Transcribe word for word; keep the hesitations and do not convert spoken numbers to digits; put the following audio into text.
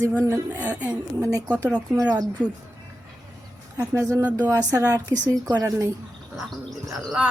জীবন আহ, আহ, মানে কত রকমের অদ্ভুত। আপনার জন্য দোয়া ছাড়া আর কিছুই করার নেই। আলহামদুলিল্লাহ।